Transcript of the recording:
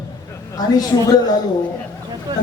आणि शुभ्र झालो.